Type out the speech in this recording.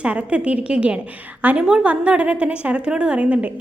ശരത്ത് എത്തിയിരിക്കുകയാണ്. അനുമോൾ വന്ന ഉടനെ തന്നെ ശരത്തിനോട് പറയുന്നുണ്ട്,